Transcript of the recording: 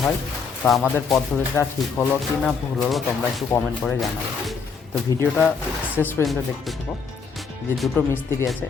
হয়। তো আমাদের পদ্ধতিটা ঠিক হলো কি না ভুল হলো তোমরা একটু কমেন্ট করে জানাবে। তো ভিডিওটা শেষ পর্যন্ত দেখতে থাকো। যে দুটো মিস্ত্রি আছে।